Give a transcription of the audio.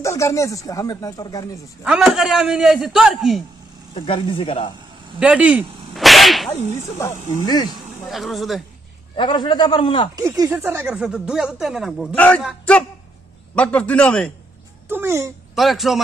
তোর গাড়ি নিয়ে এসেছিস? হামেদ নাই, তোর গাড়ি নিয়ে এসেছিস? আমার গাড়ি আমি নিয়ে আইছি, তোর কি? তো গাড়ি দিছে কারা? ড্যাডি। ইংলিশ। ইংলিশ। 1100 দে। 1100 টাকা পারবো না। কি কিসের স্যার 1100? 2000 টাকা রাখবো। এই, চুপ। বাটপার তুই না আমি। তুমি। তোর 100।